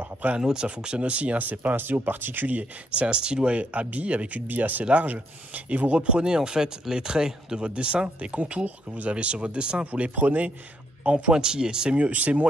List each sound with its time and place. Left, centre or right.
0.4 s speech: right
2.4 s speech: right
4.5 s speech: right
8.6 s speech: right
9.1 s speech: right
10.2 s speech: right
11.3 s speech: centre
12.0 s speech: right